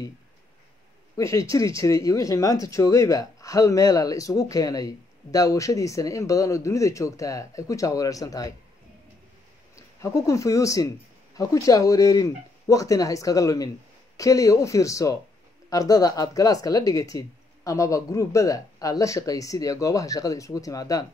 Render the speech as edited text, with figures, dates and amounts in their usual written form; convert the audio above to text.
Wixii jiri jiray iyo wixii maanta joogayba hal meela la isugu keenay, daawashadiisana in badan oo dunida joogtaa ay ku jahwareersan tahay. Ha ku confusing, ha ku jahwareerin, waqtina ha iskaga lumin. Keliya u fiirso ardada aad galaaska la dhigatid amaba gruubada aad la shaqaysid ee goobaha shaqada isugu timaadaan.